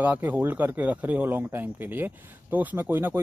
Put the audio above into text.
लगा के होल्ड करके रख रहे हो लॉन्ग टाइम के लिए, तो उसमें कोई ना कोई।